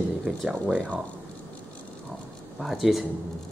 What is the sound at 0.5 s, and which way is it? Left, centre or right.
Speech, right.